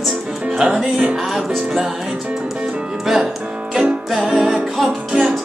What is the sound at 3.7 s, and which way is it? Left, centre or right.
Music, centre.